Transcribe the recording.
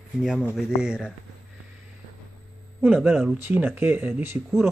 Andiamo a vedere una bella lucina che di sicuro